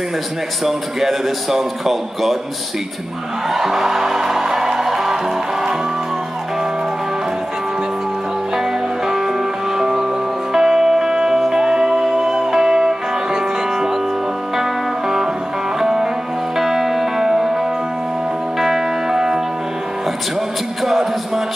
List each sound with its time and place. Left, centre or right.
0.7 s a man's voice: centre
3.4 s speech: centre
4.8 s music: centre
8.5 s music: centre
18.6 s music: centre
20.8 s music: centre